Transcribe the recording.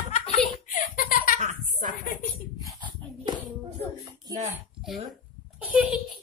Asal. Nah,